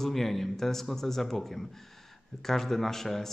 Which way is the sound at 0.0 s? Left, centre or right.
Centre.